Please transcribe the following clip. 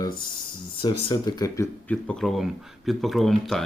Це все таке під покровом.